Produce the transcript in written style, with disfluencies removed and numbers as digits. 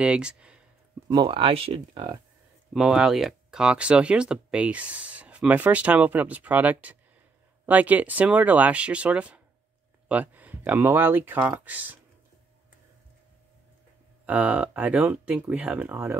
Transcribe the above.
Diggs, Mo Alie-Cox. So here's the base. My first time opening up this product. Like it, similar to last year, sort of. But got Mo Alie-Cox. I don't think we have an auto.